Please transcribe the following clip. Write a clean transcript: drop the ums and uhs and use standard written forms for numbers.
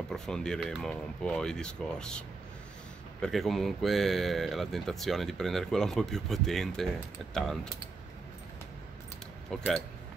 Approfondiremo un po' il discorso, perché comunque la tentazione di prendere quella un po' più potente è tanto. Ok.